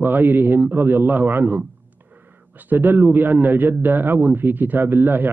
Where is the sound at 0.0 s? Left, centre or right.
Right.